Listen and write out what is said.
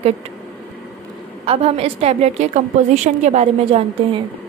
अब हम इस टैबलेट के कंपोजिशन के बारे में जानते हैं।